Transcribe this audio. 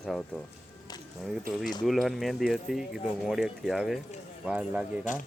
આવતો. મેં કીધું એ દુલ્હન મહેંદી હતી, કીધું મોડેકથી આવે, વાર લાગે કાં.